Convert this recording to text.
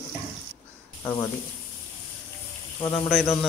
അത് മതി. അപ്പോൾ നമ്മുടെ ഇതൊന്ന്.